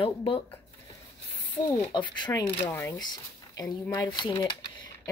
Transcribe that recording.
Notebook full of train drawings, and you might have seen it.